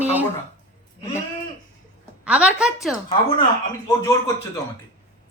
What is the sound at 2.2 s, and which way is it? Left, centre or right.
Speech, centre.